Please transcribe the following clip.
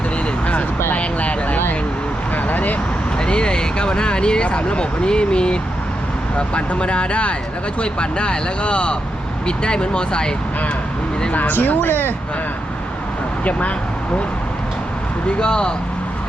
ตัวนี้เนี่ย แรงแรงแรง แล้วนี้ อันนี้ไอ้9,500อันนี้ได้สามระบบอันนี้มีปั่นธรรมดาได้ แล้วก็ช่วยปั่นได้แล้วก็บิดได้เหมือนมอไซค์ มีได้เหมือนมอไซค์ ชิวเลย เก็บมา ทีนี้ก็